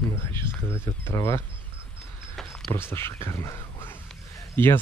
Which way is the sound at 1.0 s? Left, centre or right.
Left.